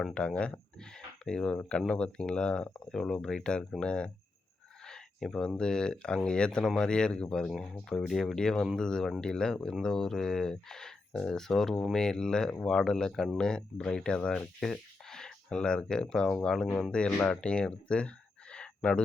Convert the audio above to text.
பண்ணிட்டாங்க. இப்போ இவர் கண்ணை பார்த்தீங்களா எவ்வளோ பிரைட்டாக இருக்குன்னு. இப்போ வந்து அங்கே ஏற்றுன மாதிரியே இருக்குது பாருங்கள். இப்போ விடிய விடிய வந்தது வண்டியில், எந்த ஒரு சோர்வுமே இல்லை, வாடலை, கண் பிரைட்டாக தான் இருக்குது, நல்லா இருக்குது. இப்போ அவங்க ஆளுங்க வந்து எல்லா அட்டையும் எடுத்து நடு.